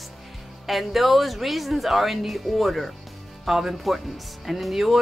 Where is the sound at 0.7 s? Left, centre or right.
Centre.